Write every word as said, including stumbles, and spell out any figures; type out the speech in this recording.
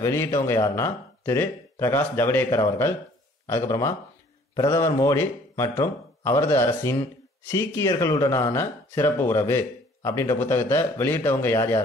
வெளியிட்டவங்க யாருன்னா திரு பிரகாஷ் ஜவடேகர் அவர்கள். அதுக்கப்புறமா பிரதமர் மோடி மற்றும் அவரது அரசின் சீக்கியர்களுடனான சிறப்பு உறவு அப்படின்ற புத்தகத்தை வெளியிட்டவங்க யார் யார்?